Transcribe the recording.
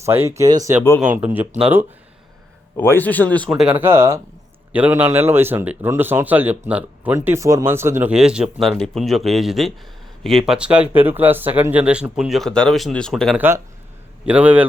5 kgs అబోవ్గా ఉంటుంది చెప్తున్నారు. వయసు విషయం తీసుకుంటే కనుక 24 నెలల వయసు అండి. 2 సంవత్సరాలు చెప్తున్నారు. 24 మంత్స్గా దీని ఒక ఏజ్ చెప్తున్నారండి, ఈ పుంజు యొక్క ఏజ్ ఇది. ఇక ఈ పచ్చకాకి పెరు cross second generation పుంజు యొక్క ధర విషయం తీసుకుంటే కనుక 20,000.